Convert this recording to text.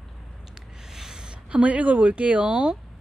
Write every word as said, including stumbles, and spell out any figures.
한번 읽어볼게요.